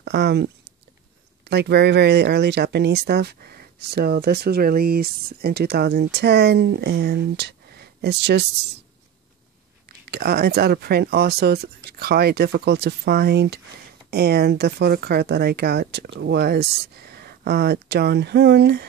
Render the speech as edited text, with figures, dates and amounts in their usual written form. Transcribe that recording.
Like very, very early Japanese stuff. So this was released in 2010, and it's just, it's out of print also. It's quite difficult to find. And the photo card that I got was Jonghoon.